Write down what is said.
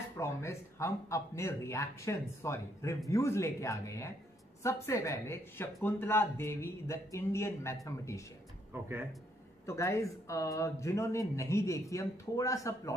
Promised हम अपने reaction, sorry reviews लेके आ गए हैं। सबसे पहले Shakuntala Devi the Indian mathematician. Okay. तो गाइज जिन्होंने नहीं देखी, हम थोड़ा सा प्लॉट।